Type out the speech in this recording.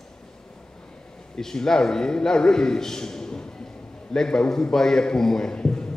Èṣù láàróyè, láàróyè èṣù, lẹ́gbàá wíwí báyẹ̀ pùmùẹ̀.